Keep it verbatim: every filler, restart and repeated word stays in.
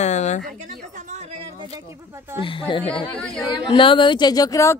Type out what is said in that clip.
Nada más. ¿Por qué no empezamos a regar desde aquí pues, para todas? No, me bicho, yo creo.